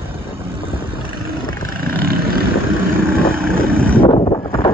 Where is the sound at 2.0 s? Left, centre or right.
Right.